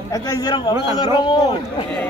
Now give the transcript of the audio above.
Este hicieron famoso, Romo.